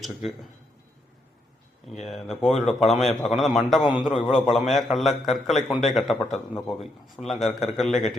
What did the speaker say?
இருக்குது. இங்கே இந்த கோவிலோட பழமையை பார்க்கணும். இந்த மண்டபம் வந்து இவ்வளோ பழமையாக கற்களை கொண்டே கட்டப்பட்டது. இந்த கோவில் ஃபுல்லாக கற்களே கட்டி.